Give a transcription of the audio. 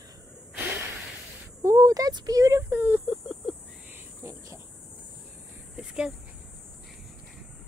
Oh, that's beautiful. Okay, let's go.